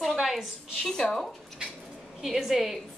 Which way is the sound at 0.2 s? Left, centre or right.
Centre.